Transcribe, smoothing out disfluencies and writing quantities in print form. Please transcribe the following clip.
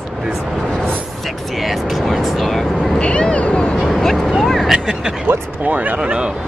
This sexy ass porn star. Ew, what's porn? What's porn? I don't know.